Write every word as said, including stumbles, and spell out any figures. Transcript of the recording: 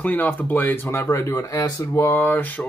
Clean off the blades whenever I do an acid wash.